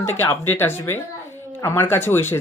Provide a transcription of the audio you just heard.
থেকে আপডেট আসবে, আমার কাছেও এসেছে।